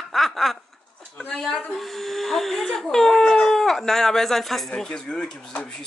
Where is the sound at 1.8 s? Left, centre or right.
Centre.